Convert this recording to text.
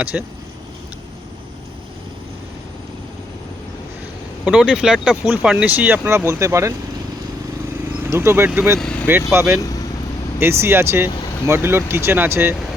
আছে। মোটামুটি ফ্ল্যাটটা ফুল ফার্নিশই আপনারা বলতে পারেন। দুটো বেডরুমে বেড পাবেন, এসি আছে, মডুলার কিচেন আছে।